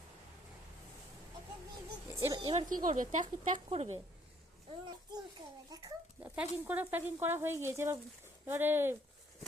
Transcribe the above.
এটা দিয়ে দিচ্ছি। এবার কি করবে? প্যাক প্যাক করবে? প্যাকিং করবে, দেখো। প্যাকিং করা হয়ে গিয়েছে। এবারে।